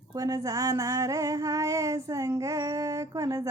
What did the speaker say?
कोण जाणार हाय संग, कोण.